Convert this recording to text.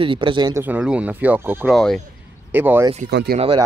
Li presento, sono Luna, Fiocco, Chloe e Boris che continuano a volare.